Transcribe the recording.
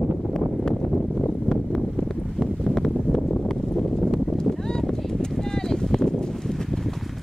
No niin, good girl.